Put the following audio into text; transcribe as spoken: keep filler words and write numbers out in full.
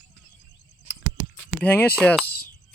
ভেঙে শেষ।